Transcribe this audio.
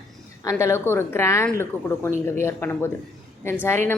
அந்த அளவுக்கு ஒரு கிராண்ட் லுக்கு கொடுக்கும் நீங்கள் வியர் பண்ணும்போது. தென் சாரீ.